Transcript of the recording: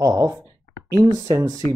of insensibility.